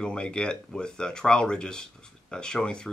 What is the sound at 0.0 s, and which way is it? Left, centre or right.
Speech, centre.